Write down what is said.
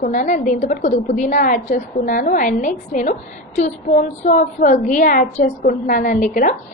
And దీంతోపాటు కొద్దిగా పుదీనా యాడ్ చేసుకున్నాను. అండ్ నెక్స్ట్ నేను 2 spoons of ghee add చేసుకుంటున్నానండి ఇక్కడ.